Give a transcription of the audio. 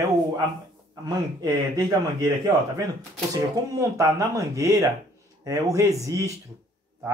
Desde a mangueira aqui, ó, tá vendo? Ou seja, como montar na mangueira o registro, tá?